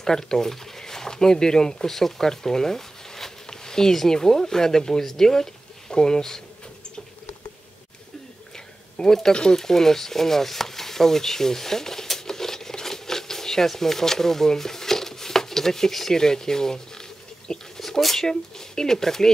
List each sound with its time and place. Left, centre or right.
0.0 s speech: centre
8.5 s a sound: centre
9.3 s speech: centre